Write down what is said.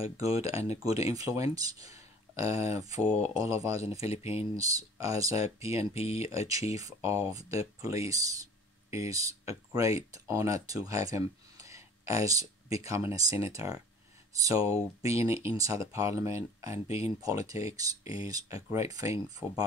Good and a good influence for all of us in the Philippines as a PNP, a chief of the police. Is a great honor to have him as becoming a senator. So being inside the parliament and being in politics is a great thing for.